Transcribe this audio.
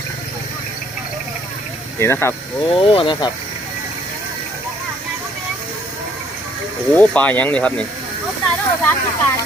นี่นะครับ โอ้นะครับ โอ้โหปลาหยังนี่ครับนี่ 30 บาท